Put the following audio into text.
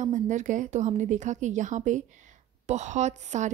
हम अंदर गए तो हमने देखा कि यहाँ पे बहुत सारे।